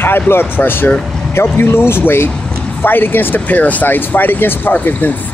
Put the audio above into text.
High blood pressure, help you lose weight, fight against the parasites, fight against Parkinson's.